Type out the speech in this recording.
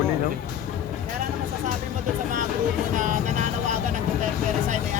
No? Pero ano masasabi mo doon sa mga grupo na nananawagan ng Duterte resign? Eh,